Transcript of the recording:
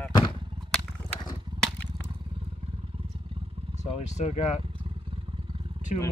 So we still got two.